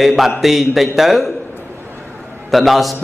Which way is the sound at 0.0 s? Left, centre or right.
Centre.